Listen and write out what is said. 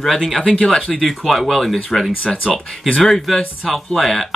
Reading. I think he'll actually do quite well in this Reading setup. He's a very versatile player.